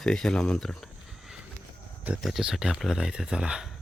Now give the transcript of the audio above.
Special आमंत्रण, तर त्याच्यासाठी आपल्याला जायचं आहे. चला.